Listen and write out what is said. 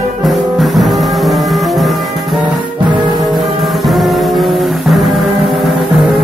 (no speech)